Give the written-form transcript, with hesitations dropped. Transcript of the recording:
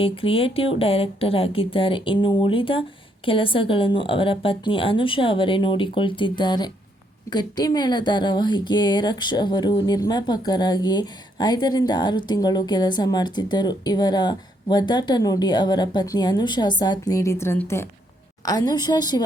Creative director ಆಗಿದ್ದಾರೆ. ಇನ್ನು ಉಳಿದ ಕೆಲಸಗಳನ್ನು ಅವರ ಪತ್ನಿ ಅನುಷಾ ಅವರೇ ನೋಡಿಕೊಳ್ತಿದ್ದಾರೆ. ಗಟ್ಟಿಮೇಳ ಧಾರಾವಾಹಿಗೆ ರಕ್ಷ್ ಅವರು ನಿರ್ಮಾಪಕರಾಗಿ 5ರಿಂದ 6 ತಿಂಗಳು ಕೆಲಸ ಮಾಡ್ತಿದ್ದರು. ಇವರ ಒದ್ದಾಟ ನೋಡಿ ಅವರ ಪತ್ನಿ ಅನುಷಾ ಸಾಥ್ ನೀಡಿದ್ರಂತೆ. ಅನುಷಾ.